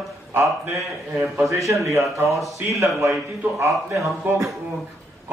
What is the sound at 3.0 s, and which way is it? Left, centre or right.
A man's voice, right.